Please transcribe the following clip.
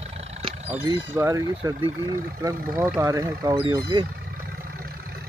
अभी इस बार की सर्दी की ट्रक बहुत आ रहे हैं कावड़ियों के।